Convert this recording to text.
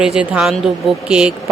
যে ধান, দুব্বো, কেক।